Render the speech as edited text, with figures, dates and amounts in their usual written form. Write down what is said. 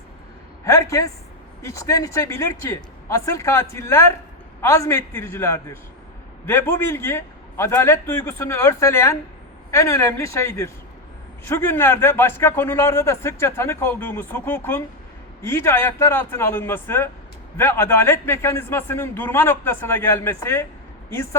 Herkes içten içe bilir ki asıl katiller azmettiricilerdir. Ve bu bilgi adalet duygusunu örseleyen en önemli şeydir. Şu günlerde başka konularda da sıkça tanık olduğumuz hukukun iyice ayaklar altına alınması ve adalet mekanizmasının durma noktasına gelmesi insan